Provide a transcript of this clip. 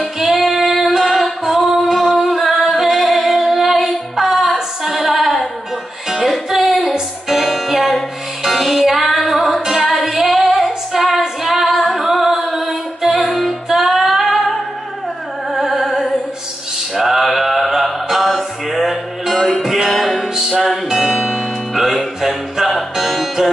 Quema como una vela y pasa de largo el tren especial. Y ya no te arriesgas, ya no lo intentas. Se agarra al cielo y piensa en mí, lo intenta, lo intenta.